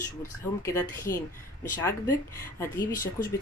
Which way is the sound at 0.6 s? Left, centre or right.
Centre.